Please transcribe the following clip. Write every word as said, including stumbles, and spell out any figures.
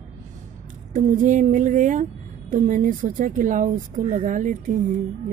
तो मुझे ये मिल गया, तो मैंने सोचा कि लाओ उसको लगा लेते हैं।